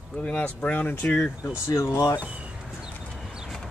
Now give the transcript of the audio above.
Really nice brown interior. Don't see it a lot.